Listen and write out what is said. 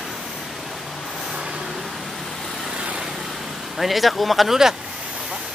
Nah, ini aja aku makan dulu dah.